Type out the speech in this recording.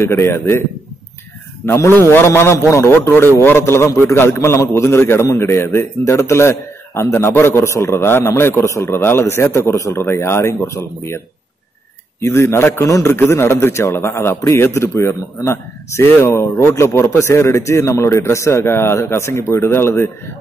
கிடையாது. நம்மளும் ஓரமா தான் போனோம், ரோட்டோட ஓரத்துல தான் போயிட்டு இருக்கோம். அதுக்கு மேல நமக்கு ஒதுங்குறதுக்கு இடமும் கிடையாது. இந்த இடத்துல அந்த நபரை குறை சொல்றதா, நம்மளே குறை சொல்றதா, அல்லது சேத்தை குறை சொல்றதா, யாரையும் குறை சொல்ல முடியாது. இது நடக்கணும்னு இருக்குது, நடந்துருச்சு, அவ்வளவுதான். அதை அப்படியே ஏத்துட்டு போயிடணும். ஏன்னா ரோட்ல போறப்ப சேர் அடிச்சு நம்மளுடைய ட்ரெஸ் கசங்கி போயிடுது, அல்லது